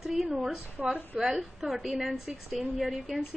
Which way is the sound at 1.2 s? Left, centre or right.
Centre.